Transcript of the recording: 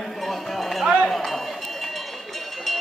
Allez.